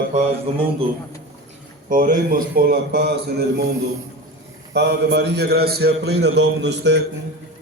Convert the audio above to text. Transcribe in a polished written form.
Paz no mundo. Oremos por la paz en el mundo. Ave Maria, gratia plena, Dominus tecum.